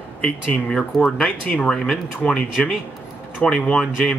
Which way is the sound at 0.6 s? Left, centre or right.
Centre.